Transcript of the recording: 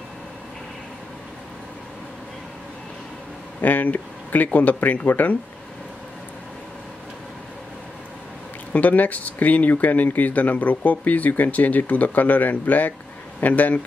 And click on the print button. On the next screen you can increase the number of copies, you can change it to the color and black, and then